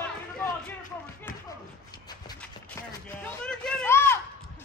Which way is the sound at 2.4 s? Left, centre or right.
Centre.